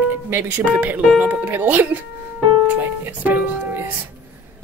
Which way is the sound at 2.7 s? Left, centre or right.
Right.